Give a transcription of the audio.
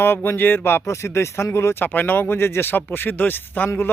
নবাবগঞ্জের বা প্রসিদ্ধ স্থানগুলো, চাঁপাইনবাবগঞ্জের যেসব প্রসিদ্ধ স্থানগুলো।